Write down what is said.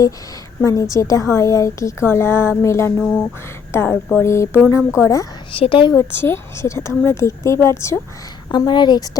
মানে যেটা হয় আর কি, গলা মেলানো, তারপরে প্রণাম করা, সেটাই হচ্ছে, সেটা তোমরা দেখতেই পারছো। আমার আর এক্সট্রা।